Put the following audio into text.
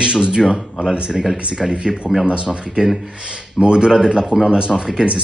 Chose due, hein. Voilà, le Sénégal qui s'est qualifié, première nation africaine. Mais au-delà d'être la première nation africaine, c'est